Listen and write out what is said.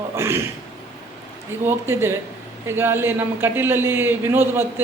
ಈಗ ಹೋಗ್ತಿದ್ದೇವೆ. ಈಗ ಅಲ್ಲಿ ನಮ್ಮ ಕಟೀಲಲ್ಲಿ ವಿನೋದ್ ಮತ್ತು.